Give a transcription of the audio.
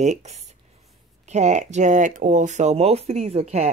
Cat Jack also. Most of these are cat.